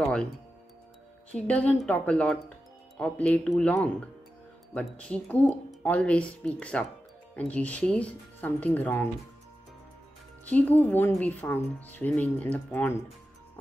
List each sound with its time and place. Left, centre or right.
1.5 s speech: centre
10.4 s speech: centre